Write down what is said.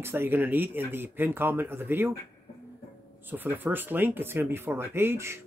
That you're going to need in the pinned comment of the video. So for the first link, it's going to be for my page.